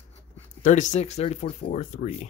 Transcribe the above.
36, 30, 44, 3.